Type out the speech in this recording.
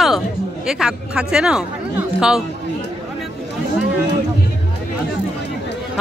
ए खाएको छैनौ? खाऊ।